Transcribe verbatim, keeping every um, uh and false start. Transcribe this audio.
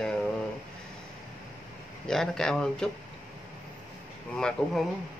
giá nó cao hơn chút mà cũng không.